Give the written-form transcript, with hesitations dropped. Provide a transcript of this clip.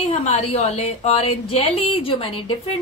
हमारी orange jelly जो मैंने डिफरेंट।